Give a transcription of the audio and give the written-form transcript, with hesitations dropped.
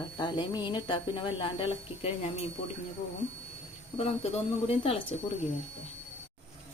അല്ലെങ്കിൽ മീനിട്ടാൽ പിന്നെ വല്ലാണ്ട് ഇളക്കി കഴിഞ്ഞാൽ മീൻ പൊടിഞ്ഞു പോകും. അപ്പോൾ നമുക്കിതൊന്നും കൂടി തിളച്ച് കുറുകി വരട്ടെ.